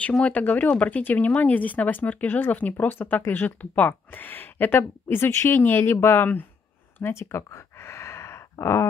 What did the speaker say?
Почему это говорю? Обратите внимание, здесь на восьмерке жезлов не просто так лежит лупа. Это изучение либо, знаете как,